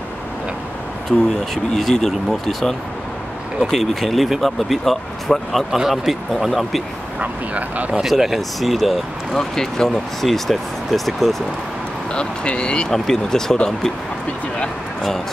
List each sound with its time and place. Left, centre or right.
1.8 s speech: centre
7.2 s speech: right
8.0 s speech: centre
9.3 s speech: centre
12.1 s speech: centre